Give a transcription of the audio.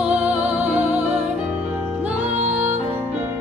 Love.